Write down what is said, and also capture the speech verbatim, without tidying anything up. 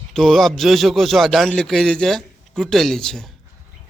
તો આપ જોઈ શકો છો આ દાંડલી કઈ રીતે તૂટેલી છે.